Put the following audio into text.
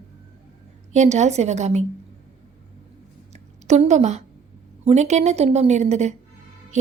என்றாள் சிவகாமி. துன்பமா? உனக்கென்ன துன்பம் நேர்ந்தது?